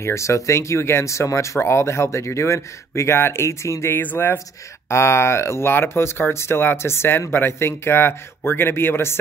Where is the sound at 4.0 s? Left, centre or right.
Left.